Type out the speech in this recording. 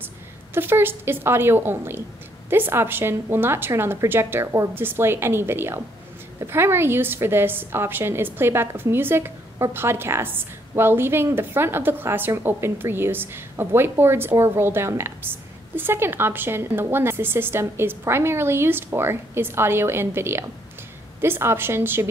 The first is audio only. This option will not turn on the projector or display any video. The primary use for this option is playback of music or podcasts while leaving the front of the classroom open for use of whiteboards or roll-down maps. The second option, and the one that the system is primarily used for, is audio and video. This option should